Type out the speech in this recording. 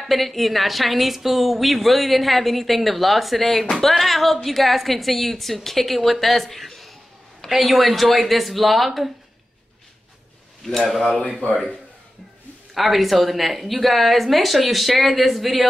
Finished eating our Chinese food. We really didn't have anything to vlog today, but I hope you guys continue to kick it with us and you enjoyed this vlog. We have a Halloween party. I already told them that. You guys, make sure you share this video.